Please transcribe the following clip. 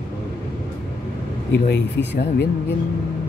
Y los edificios, bien, bien.